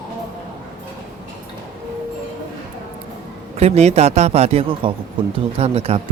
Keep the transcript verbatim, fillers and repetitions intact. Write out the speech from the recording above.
คลิปนี้ตาต้าพาเที่ยวก็ขอขอบคุณทุกท่านนะครับ